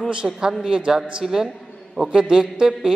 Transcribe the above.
সেখান দিয়ে যাচ্ছিলেন, ওকে দেখতে পেয়ে।